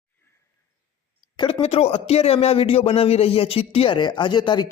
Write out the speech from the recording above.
ખેડૂત મિત્રો, અત્યારે અમે આ વિડીયો બનાવી રહ્યા છીએ ત્યારે આજે તારીખ